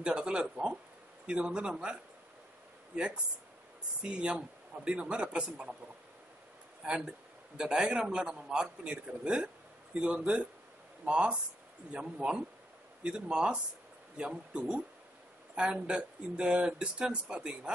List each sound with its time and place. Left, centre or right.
0.0 s a man's voice: centre
4.0 s a man's voice: centre
6.8 s a man's voice: centre